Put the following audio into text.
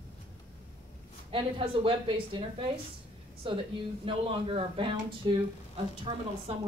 And it has a web-based interface so that you no longer are bound to a terminal somewhere.